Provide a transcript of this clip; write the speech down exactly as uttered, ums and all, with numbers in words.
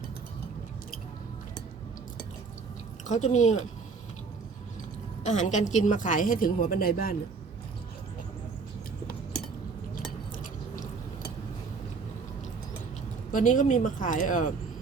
เขาจะมี อาหารการกินมาขายให้ถึงหัวบันไดบ้านน่ะ วันนี้ก็มีมาขายเอ่อ